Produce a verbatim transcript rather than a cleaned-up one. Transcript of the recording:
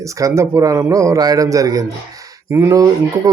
స్కంద పురాణంలో రాయడం జరిగింది. ఇంకో ఇంకొక.